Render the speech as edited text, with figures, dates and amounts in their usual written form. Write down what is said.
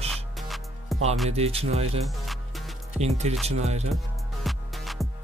AMD için ayrı, Intel için ayrı.